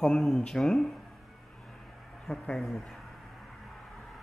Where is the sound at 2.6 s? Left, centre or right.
Centre.